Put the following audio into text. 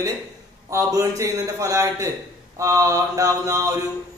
burn ചെയ്യുന്നതിന്റെ ഫലമായിട്ട് ഉണ്ടാവുന്ന ആ ഒരു